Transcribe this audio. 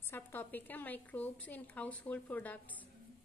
सब टॉपिक है microbes in household products.